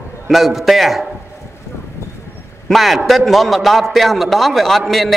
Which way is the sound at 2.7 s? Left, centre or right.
Centre.